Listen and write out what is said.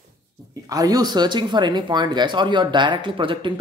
Are you searching for any point, guys, or you are directly projecting